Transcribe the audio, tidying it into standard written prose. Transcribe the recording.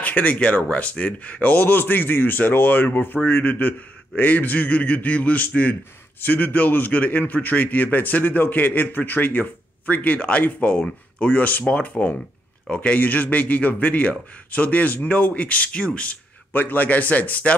Going to get arrested. And all those things that you said, oh, I'm afraid that the AMZ is going to get delisted. Citadel is going to infiltrate the event. Citadel can't infiltrate your freaking iPhone or your smartphone. Okay, you're just making a video. So there's no excuse. But like I said, Steph.